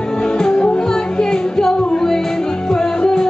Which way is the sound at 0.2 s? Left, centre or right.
Centre.